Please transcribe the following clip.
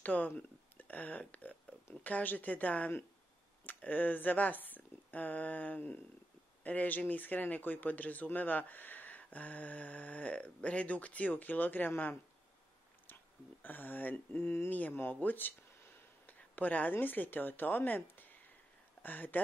Što kažete da za vas režim ishrane koji podrazumeva redukciju kilograma nije moguć, porazmislite o tome da